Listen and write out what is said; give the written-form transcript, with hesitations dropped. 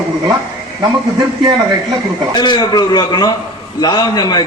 கொடுக்கலாம், நமக்கு திருப்தியான ரேட்ல கொடுக்கலாம். வேலைவாய்ப்புகளை உருவாக்கணும், லாபம்.